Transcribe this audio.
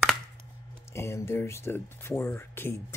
And there's the 4K.